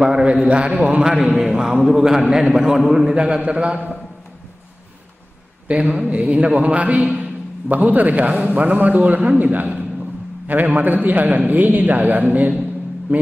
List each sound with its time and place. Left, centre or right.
0.0 s a man's voice: centre
1.4 s a man's voice: centre
3.4 s a man's voice: right
5.7 s a man's voice: right